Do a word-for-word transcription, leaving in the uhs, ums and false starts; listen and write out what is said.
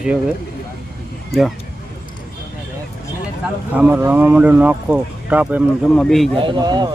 છે હવે. જો, અમારો રામા મંડળનો આખો સ્ટાફ એમનું જમવા બેસી ગયા છે.